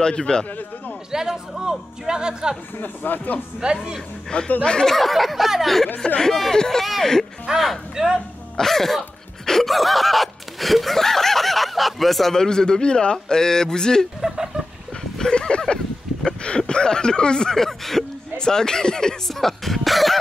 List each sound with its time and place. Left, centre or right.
0.0 s a man's voice: left
1.1 s speech: centre
2.8 s speech: left
3.6 s speech: centre
4.3 s a man's voice: left
4.8 s speech: centre
6.1 s speech: centre
7.9 s speech: centre
8.5 s speech: centre
9.5 s snicker: centre
12.4 s speech: centre
15.3 s horse: left
16.3 s speech: left
17.6 s speech: centre